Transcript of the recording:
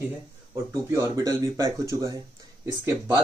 है और 2p orbital भी पैक हो चुका है। इसके बाद।